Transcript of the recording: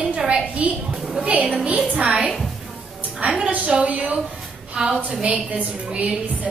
Indirect heat. Okay, in the meantime, I'm going to show you how to make this really simple.